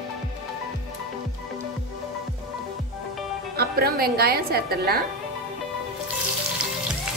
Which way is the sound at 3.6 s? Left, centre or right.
Right.